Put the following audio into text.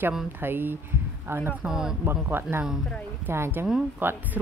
ចឹមត្រីនៅក្នុងបឹងគាត់ហ្នឹងចាអញ្ចឹងគាត់។